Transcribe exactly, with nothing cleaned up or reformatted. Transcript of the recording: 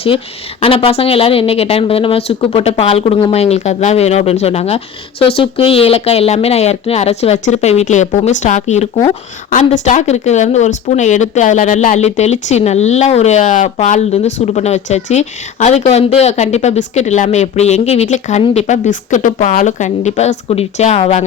ஆனால் பசங்க எல்லோரும் என்ன கேட்டாங்கன்னு பார்த்தீங்கன்னா, நம்ம சுக்கு போட்ட பால் கொடுங்கம்மா, எங்களுக்கு அதுதான் வேணும் அப்படின்னு சொன்னாங்க. ஸோ சுக்கு, ஏலக்காய் எல்லாமே நான் ஏற்கனவே அரைச்சி வச்சிருப்பேன். வீட்டில் எப்போவுமே ஸ்டாக் இருக்கும். அந்த ஸ்டாக் இருக்கிறதுலேருந்து ஒரு ஸ்பூனை எடுத்து அதில் நல்லா அள்ளி தெளித்து நல்லா ஒரு பால் வந்து சூடு பண்ண வச்சாச்சு. அதுக்கு வந்து கண்டிப்பாக பிஸ்கட் இல்லாமல் எப்படி? எங்கள் வீட்டில் கண்டிப்பாக பிஸ்கட்டும் பாலும் கண்டிப்பாக குடிச்சே ஆவாங்க.